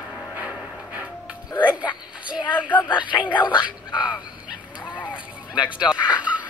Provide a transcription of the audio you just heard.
Next up.